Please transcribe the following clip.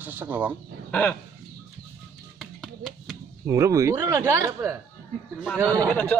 Sesek lho, Bang. Ngurep kuwi. Urip lho, Dar.